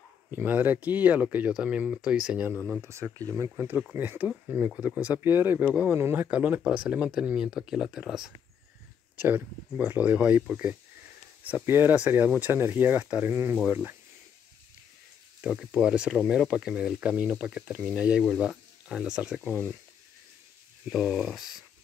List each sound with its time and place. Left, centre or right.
0.3 s speech: right
2.8 s speech: right
3.9 s speech: right
6.3 s speech: centre
9.1 s speech: right
13.2 s speech: right
15.4 s speech: centre
20.9 s speech: centre